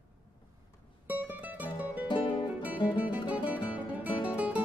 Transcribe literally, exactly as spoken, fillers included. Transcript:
(no speech)